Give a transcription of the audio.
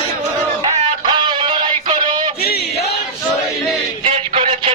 এক হও, লড়াই করো, দেশ গড়েছে।